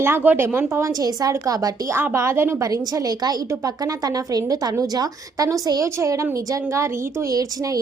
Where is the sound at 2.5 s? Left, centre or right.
Right.